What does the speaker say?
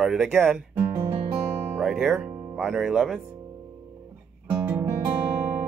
Write it again. Right here, minor 11th.